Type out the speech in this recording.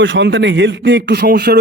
সন্তানের হেলথ নিয়ে একটু সমস্যা।